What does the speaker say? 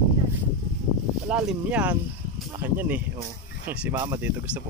Malalim yan. Laki niyan eh. Oh. Si mama dito gusto.